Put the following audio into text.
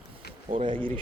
Oraya giriş.